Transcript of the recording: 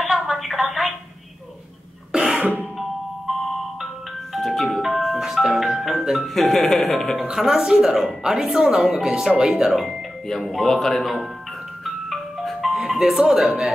々お待ちください。じゃあ切る？ちょっとやめて、本当に。悲しいだろ。ありそうな音楽にした方がいいだろ。いや、もうお別れの。で、そうだよね。